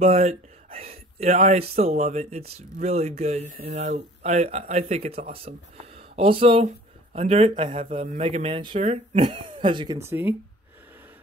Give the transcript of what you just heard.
But yeah, I still love it. It's really good, and I think it's awesome. Also, under it, I have a Mega Man shirt, as you can see.